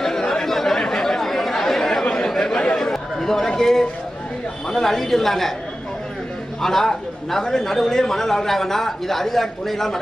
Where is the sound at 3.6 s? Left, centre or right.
Centre.